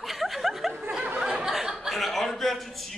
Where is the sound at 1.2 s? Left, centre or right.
Right.